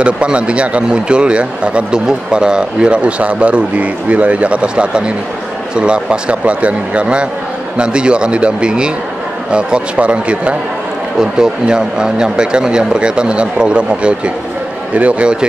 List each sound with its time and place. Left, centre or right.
0.0 s a man's voice: centre